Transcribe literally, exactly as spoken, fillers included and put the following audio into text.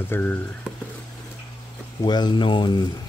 Another well-known.